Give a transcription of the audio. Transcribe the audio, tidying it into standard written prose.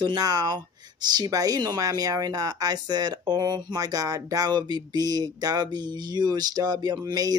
To now Shiba Inu Miami Arena, I said, oh my God, that would be big, that would be huge, that would be amazing.